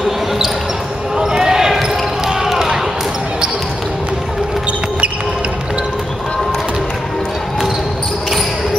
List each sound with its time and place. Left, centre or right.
1.1 s basketball bounce: centre